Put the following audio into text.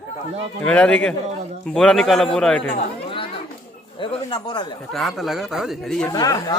1000 के बोरा निकाला, बोरा एठे। तो लगा था।